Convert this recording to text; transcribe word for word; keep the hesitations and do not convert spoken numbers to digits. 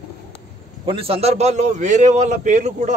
కొన్ని సందర్భాల్లో వేరే వాళ్ళ పేర్లు కూడా.